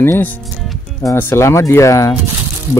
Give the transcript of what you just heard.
Ini selama dia